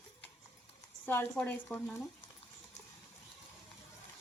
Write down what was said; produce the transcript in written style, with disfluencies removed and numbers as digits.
Salt కూడా వేసుకుంటున్నాను.